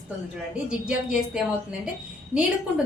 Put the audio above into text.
చూడండి. జిగ్జాగ్ చేస్తే ఏమవుతుందంటే నీలుక్కుంటుంది.